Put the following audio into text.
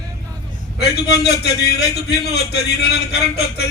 రైతు బంధు వస్తుంది, రైతు బీమా వస్తుంది, 24 కరెంట్ వస్తుంది.